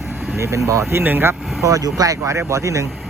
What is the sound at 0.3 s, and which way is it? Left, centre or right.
Speech, right.